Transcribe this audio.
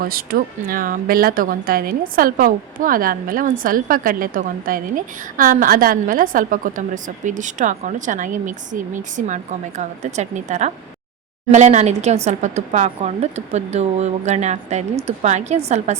ಅಷ್ಟು ಬೆಲ್ಲ ತೊಗೊತಾ ಇದ್ದೀನಿ, ಸ್ವಲ್ಪ ಉಪ್ಪು, ಅದಾದಮೇಲೆ ಒಂದು ಸ್ವಲ್ಪ ಕಡಲೆ ತೊಗೊತಾ ಇದ್ದೀನಿ, ಅದಾದಮೇಲೆ ಸ್ವಲ್ಪ ಕೊತ್ತಂಬರಿ ಸೊಪ್ಪು, ಇದಿಷ್ಟು ಹಾಕ್ಕೊಂಡು ಚೆನ್ನಾಗಿ ಮಿಕ್ಸಿ ಮಾಡ್ಕೊಬೇಕಾಗುತ್ತೆ ಚಟ್ನಿ ಥರ. ಆಮೇಲೆ ನಾನು ಇದಕ್ಕೆ ಒಂದು ಸ್ವಲ್ಪ ತುಪ್ಪ ಹಾಕ್ಕೊಂಡು ತುಪ್ಪದ್ದು ಒಗ್ಗರಣೆ ಹಾಕ್ತಾಯಿದ್ದೀನಿ. ತುಪ್ಪ ಹಾಕಿ ಒಂದು ಸ್ವಲ್ಪ.